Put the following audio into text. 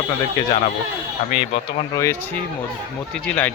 আপনাদেরকে জানাবো। আমি বর্তমান রয়েছি মতিঝিল।